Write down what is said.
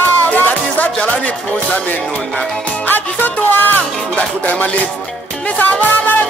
I nga tisa byala ni phuza menuna. A byi hlutiwangi. U ta hluta hi malebvu. Mi tshama vona malebvu.